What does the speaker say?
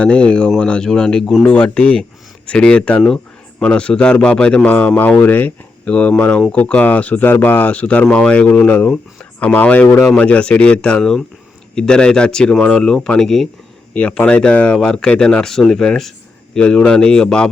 అని ఇగో మన చూడండి గుండు పట్టి సెడి చేస్తాను. మన సుతార్ బాపు అయితే మా ఊరే. ఇగో మన ఇంకొక సుతార్ మామయ్య కూడా ఉన్నారు. ఆ మామయ్య కూడా మంచిగా సెడి చేస్తాను. ఇద్దరు అయితే వచ్చిర్రు మనోళ్ళు పనికి. ఇక పని అయితే వర్క్ అయితే నడుస్తుంది ఫ్రెండ్స్. ఇక చూడండి, ఇక బాపు.